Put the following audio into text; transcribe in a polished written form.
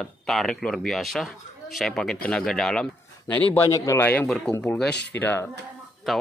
Tarik luar biasa. Saya pakai tenaga dalam. Nah, ini banyak nelayan berkumpul guys, tidak tahu.